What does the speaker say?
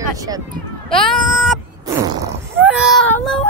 Ah!